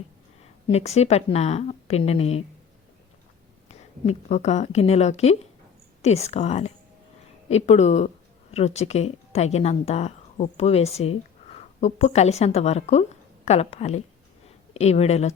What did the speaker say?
Mixie పట్టిన పిండిని ఒక గిన్నెలోకి తీసుకోవాలి. ఇప్పుడు రుచికి తగినంత ఉప్పు వేసి ఉప్పు కలిసేంత వరకు కలపాలి. ఈ వీడియోలో.